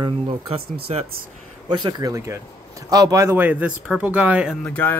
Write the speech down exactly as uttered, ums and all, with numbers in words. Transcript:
Own little custom sets, which look really good. Oh, by the way, this purple guy and the guy